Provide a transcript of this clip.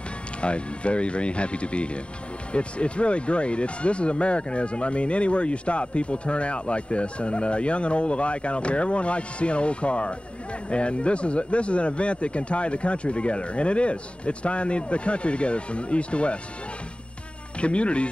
I'm very, very happy to be here. It's really great. This is Americanism. I mean, anywhere you stop, people turn out like this, and young and old alike, I don't care. Everyone likes to see an old car. And this is an event that can tie the country together, and it is. It's tying the country together from east to west. Communities.